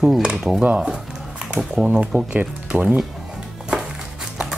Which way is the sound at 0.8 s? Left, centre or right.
Centre.